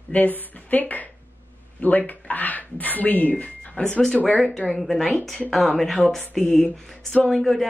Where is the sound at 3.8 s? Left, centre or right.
Left.